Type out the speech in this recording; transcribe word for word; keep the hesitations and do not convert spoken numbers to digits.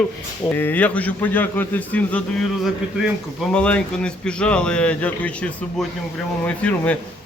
Е, Я хочу подякувати всім за довіру, за підтримку. Помаленьку, не спіша, але дякуючи суботньому прямому ефіру, ми.